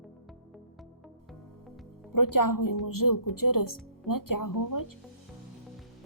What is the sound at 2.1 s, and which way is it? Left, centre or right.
Speech, left.